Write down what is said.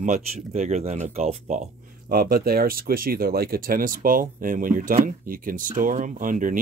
Much bigger than a golf ball. But they are squishy. They're like a tennis ball. And when you're done, you can store them underneath.